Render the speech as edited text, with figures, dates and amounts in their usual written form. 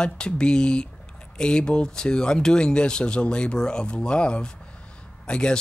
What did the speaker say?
To be able to, I'm doing this as a labor of love, I guess.